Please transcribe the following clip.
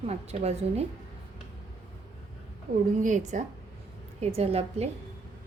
मागच्या बाजूने ओढून घ्यायचा. हे झालं आपले.